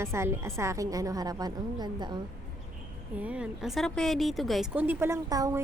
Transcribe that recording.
Sa aking ano, harapan. Oh, ang ganda oh. Ayan. Ang sarap kaya dito, guys. Kundi pa lang tao ngayon.